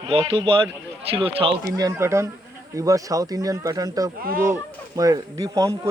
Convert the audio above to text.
গতবার ছিল south Indian pattern, এবার সাউথ ইন্ডিয়ান প্যাটার্নটা পুরো মানে ডিফর্ম।